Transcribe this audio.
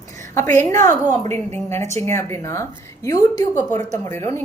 அப்போ என்ன ஆகும் அப்படின்னு நீங்கள் நினச்சிங்க அப்படின்னா, யூடியூப்பை பொறுத்த முடியலும்.